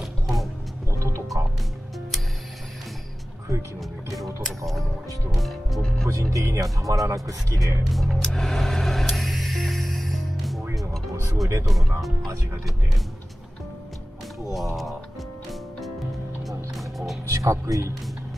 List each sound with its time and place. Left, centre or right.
0.0 s vehicle: centre
0.8 s tick-tock: right
5.4 s speech: centre
5.8 s speech: centre
6.3 s speech: right
7.8 s speech: centre
8.4 s music: centre
11.6 s speech: centre
14.5 s speech: centre
16.4 s music: centre
17.3 s speech: right